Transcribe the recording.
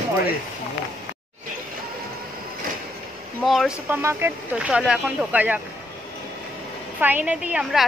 মোর super market. তো চলো এখন ঢোকা যাক। ফাইনালি আমরা।